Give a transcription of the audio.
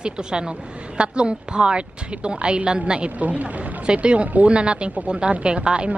Ito siya, no? Tatlong part itong island na ito. So, ito yung una nating pupuntahan. Kaya kain.